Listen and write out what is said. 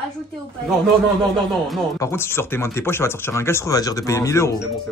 Ajouter au panier. Non, non, non, non, non, non, non. Par contre, si tu sors tes mains de tes poches, ça va te sortir un gars, je trouve, va dire de payer 1000 euros. C'est bon, c'est